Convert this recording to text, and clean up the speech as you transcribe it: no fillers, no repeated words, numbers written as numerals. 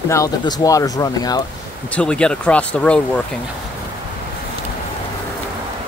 Now that this water's running out, until we get across the road working.